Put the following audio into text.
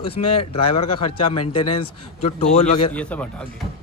उसमें ड्राइवर का खर्चा, मेंटेनेंस, जो टोल वगैरह, ये सब हटा के।